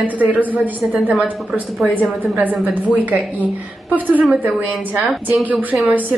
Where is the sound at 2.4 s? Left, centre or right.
Right.